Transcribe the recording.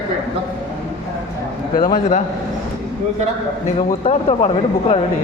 పెద్ద మంచిదా? నీకు ముత్తాడుతో పాటు పెట్టి బుక్లో పెట్టి.